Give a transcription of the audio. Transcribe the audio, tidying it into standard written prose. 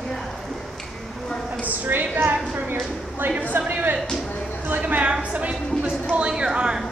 Come straight back from your, like if somebody would, if you look at my arm, somebody was pulling your arm.